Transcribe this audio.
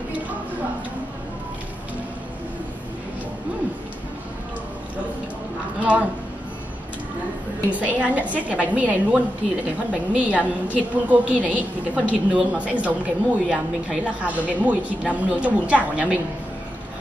Ngon. Mình sẽ nhận xét cái bánh mì này luôn. Thì cái phần bánh mì thịt bulgogi này thì cái phần thịt nướng nó sẽ giống cái mùi, mình thấy là khá giống cái mùi thịt nướng trong bún chả của nhà mình.